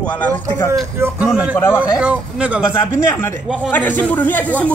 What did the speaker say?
Wala rek tika noonu lañ ko da waxee. Basaab bi neex na de. Ate si mburu mi, ate si mburu.